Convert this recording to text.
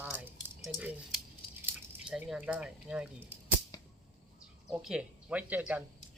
แค่นี้เอง ใช้งานได้ง่ายดี โอเค ไว้เจอกัน